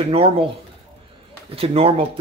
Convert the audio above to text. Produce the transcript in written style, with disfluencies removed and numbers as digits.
It's a normal.